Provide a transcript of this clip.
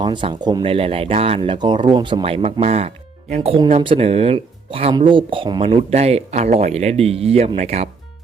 อนสังคมในหลาย ๆ ด้าน แล้วก็ร่วมสมัยมาก ๆ ยังคงนำเสนอความโลภของมนุษย์ได้อร่อยและดีเยี่ยมนะครับ